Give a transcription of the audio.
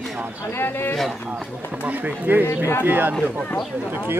Ma perché hanno? Perché.